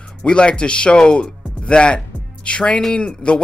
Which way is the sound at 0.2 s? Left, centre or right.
Left.